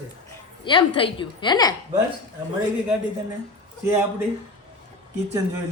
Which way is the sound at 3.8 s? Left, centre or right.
Centre.